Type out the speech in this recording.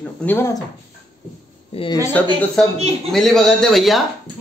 नहीं बना था ये सब तो सब मिली भगत है भैया।